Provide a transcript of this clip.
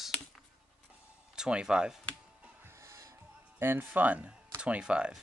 25. And fun, 25.